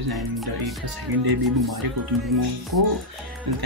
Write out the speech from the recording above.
And Eid का second day भी मुबारक हो तुम लोगों को।